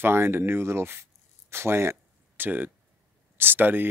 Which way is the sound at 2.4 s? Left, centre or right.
Right.